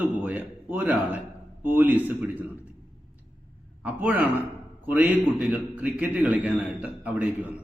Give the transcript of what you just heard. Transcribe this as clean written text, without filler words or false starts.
പോയ ഒരാളെ പോലീസ് പിടിച്ചു നിർത്തി. അപ്പോഴാണ് കുറേ കുട്ടികൾ ക്രിക്കറ്റ് കളിക്കാനായിട്ട് അവിടേക്ക് വന്നത്.